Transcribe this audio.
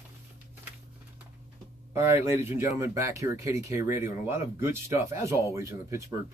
All right, ladies and gentlemen, back here at KDKA Radio, and a lot of good stuff, as always, in the Pittsburgh